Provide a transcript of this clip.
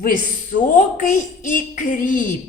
Високий і кріпкий.